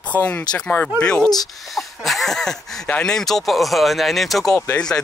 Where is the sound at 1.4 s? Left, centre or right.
Centre.